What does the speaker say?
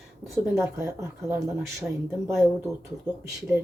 Sonra ben de arkalarından aşağı indim. Bayağı orada oturduk. Bir şeyler.